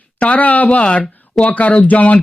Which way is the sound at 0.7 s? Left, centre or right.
Left.